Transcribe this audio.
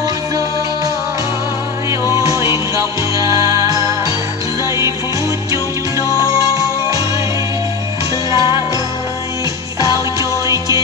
Rơi ôi ngọc ngà giây phút chung đôi, lá ơi sao trôi trên.